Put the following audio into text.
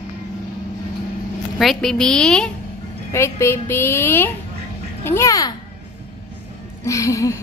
Right, baby? Right, baby? Anya?